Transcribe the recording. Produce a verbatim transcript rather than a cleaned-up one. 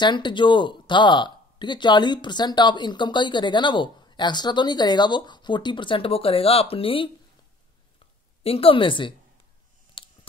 जो था, ठीक है, चालीस percent of income का ही करेगा ना वो, एक्स्ट्रा तो नहीं करेगा वो, फोर्टी परसेंट वो करेगा अपनी इनकम में से।